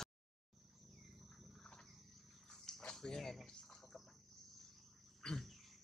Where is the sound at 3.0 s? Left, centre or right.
Left.